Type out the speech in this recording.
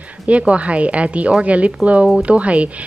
呢一個係Dior 嘅 Lip Glow，都係。